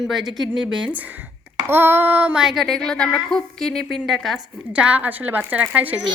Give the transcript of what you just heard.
এই যে kidney beans, oh my god, এগুলো তো আমরা খুব কিনি পিন্ডা কাজ, যা আসলে বাচ্চারা খায় সেগুলো।